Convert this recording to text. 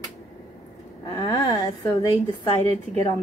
Ah, so they decided to get on